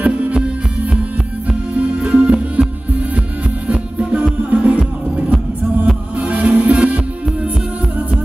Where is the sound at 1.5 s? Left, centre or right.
Right.